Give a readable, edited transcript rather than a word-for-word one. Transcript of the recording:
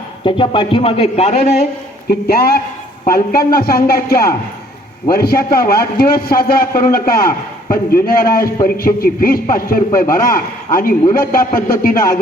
त्याच्या पाठीमागे कारण आहे की त्या पालकांना सांगायच्या, वर्षाचा वाढदिवस साजरा करू नका, पण ज्युनियर IAS परीक्षेची फीस 500 रुपये भरा आणि मुलं त्या पद्धतीनं.